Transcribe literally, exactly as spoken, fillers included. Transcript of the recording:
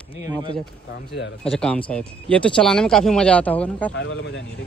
वहाँ पे जाके? काम से जा रहा था। अच्छा, काम से आए थे। ये तो चलाने में काफ़ी मज़ा आता होगा ना कार? कार वाला मजा नहीं है।